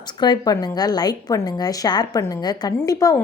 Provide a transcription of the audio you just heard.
Subscribe பண்ணுங்கள், like பண்ணுங்கள், share பண்ணுங்கள். கண்டிப்பாக.